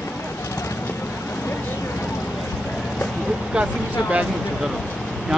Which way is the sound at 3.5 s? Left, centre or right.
Centre.